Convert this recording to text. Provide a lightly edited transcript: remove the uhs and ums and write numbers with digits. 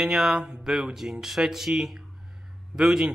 Był dzień trzeci. Był dzień.